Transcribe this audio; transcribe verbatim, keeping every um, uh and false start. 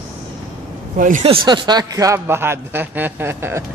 Vanessa tá acabada.